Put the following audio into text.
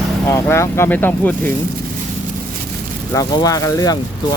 ออกแล้วก็ไม่ต้องพูดถึง เราก็ว่ากันเรื่องตัว